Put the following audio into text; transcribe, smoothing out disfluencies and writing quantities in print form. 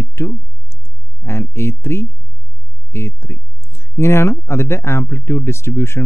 A2 and A3, A3. ഇങ്ങനെയാണ് അതിന്റെ amplitude distribution.